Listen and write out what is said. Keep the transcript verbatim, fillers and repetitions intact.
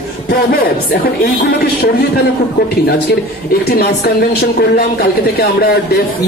প্রভার্বস। এখন এইগুলোকে সরিয়ে ফেলা খুব কঠিন। আজকের একটি মাস কনভেনশন করলাম, কালকে থেকে আমরা ডেফ।